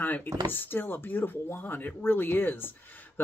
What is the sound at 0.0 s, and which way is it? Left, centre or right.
Speech, left.